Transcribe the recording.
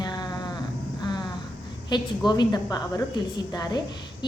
H. Govindappa ಅವರು ತಿಳಿಸಿದ್ದಾರೆ.